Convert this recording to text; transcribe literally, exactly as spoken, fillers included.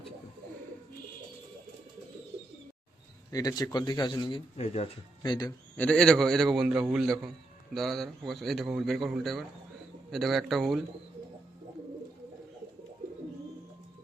এটা চেক কর দেখি আছে নাকি। এই যে আছে। এই দেখো, এটা এই দেখো, এই দেখো বন্ধুরা হুল দেখো, দাঁড়া দাঁড়া, এই দেখো হুল, বের কর হুলটা এবার। এই দেখো একটা হুল।